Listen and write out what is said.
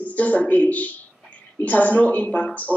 It's just an age. It has no impact.